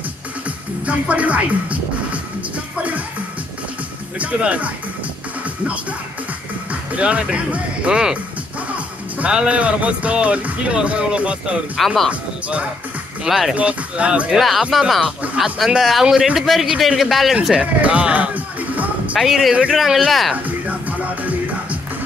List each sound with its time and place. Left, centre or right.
0.8 s speech: right
2.5 s music: right
4.2 s speech: right
6.7 s speech: right
11.8 s speech: centre
12.1 s speech: right
13.3 s speech: centre
13.6 s speech: right
14.3 s speech: centre
15.8 s a man's voice: centre
17.6 s music: centre
19.1 s speech: centre
20.4 s music: right